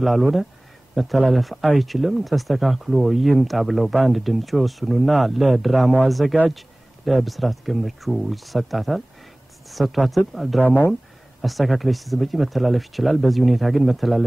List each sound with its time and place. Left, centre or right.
0.0 s speech: centre
10.6 s speech: left
11.4 s speech: centre